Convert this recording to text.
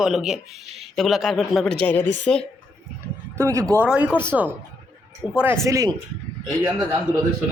হলো গিয়ে এগুলা কার্পেট মার্পেট জাইরা দিচ্ছে। তুমি কি গড় ই করছো উপরে সিলিং? এই।